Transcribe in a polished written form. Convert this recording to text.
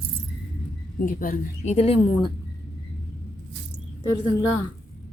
இங்கே பாருங்கள், இதுலேயும் 3 தெரியுதுங்களா?